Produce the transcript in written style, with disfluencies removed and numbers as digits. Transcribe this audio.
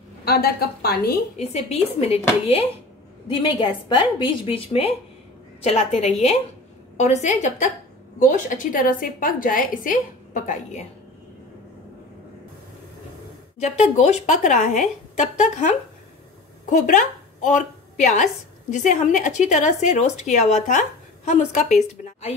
आधा कप पानी। इसे 20 मिनट के लिए धीमे गैस पर बीच बीच में चलाते रहिए और इसे जब तक गोश्त अच्छी तरह से पक जाए इसे पकाइए। जब तक गोश्त पक रहा है तब तक हम खोबरा और प्याज जिसे हमने अच्छी तरह से रोस्ट किया हुआ था हम उसका पेस्ट बना।